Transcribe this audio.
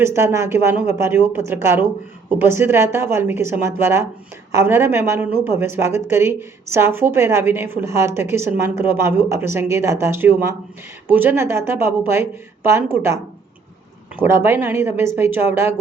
વિસ્તારના આગેવાનો, વેપારીઓ, પત્રકારો ઉપસ્થિત રહ્યા હતા. વાલ્મીકી સમાજ દ્વારા આવનારા મહેમાનોનું ભવ્ય સ્વાગત કરી સાફો પહેરાવીને ફુલહાર થકી સન્માન કરવામાં આવ્યું. આ પ્રસંગે દાતાશ્રીઓમાં પૂજનના દાતા બાબુભાઈ પાનકુટા, ખોડાભાઈ નાણી, રમેશભાઈ ચાવડા.